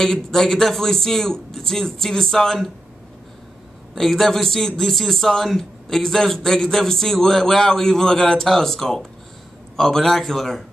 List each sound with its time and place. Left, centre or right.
0.0 s a man's voice: centre
3.9 s a man's voice: centre